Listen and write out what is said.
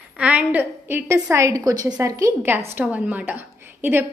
And ఇటు సైడ్కి వచ్చేసరికి గ్యాస్ స్టవ్ అనమాట. ఇది.